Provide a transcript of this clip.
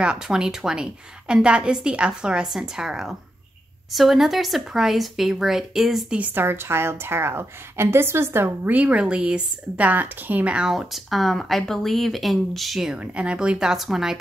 Throughout 2020, and that is the Efflorescent Tarot. So another surprise favorite is the Starchild Tarot, and this was the re-release that came out, I believe in June, and I believe that's when I